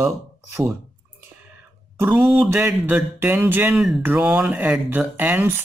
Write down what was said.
4. Prove that the tangent drawn at the ends.